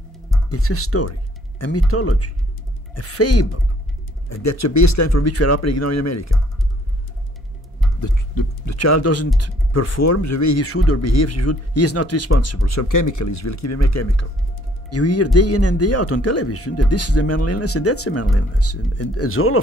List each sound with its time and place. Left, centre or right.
0.5 s speech: left
8.0 s speech: left